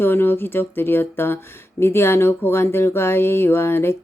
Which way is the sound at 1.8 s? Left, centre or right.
Left.